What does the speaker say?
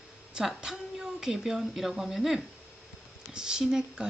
자, 탁류궤변이라고 하면은 시냇가.